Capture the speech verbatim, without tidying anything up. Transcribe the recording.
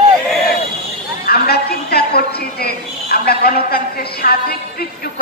আমরা চিন্তা করছি যে আমরা গণতন্ত্রের স্বাদ একটু একটু।